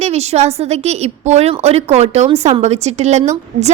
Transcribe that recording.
വിശ്വാസ്യതയ്ക്ക് ഇപ്പോഴും ഒരു കോട്ടവും സംഭവിച്ചിട്ടില്ലെന്നും.